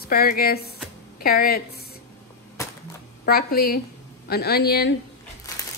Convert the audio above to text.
Asparagus, carrots, broccoli, an onion.